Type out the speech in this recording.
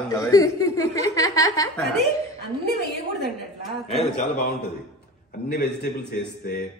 అది అన్ని వేయకూడదండి అట్లా. చాలా బాగుంటది అన్ని వెజిటేబుల్స్ వేస్తే.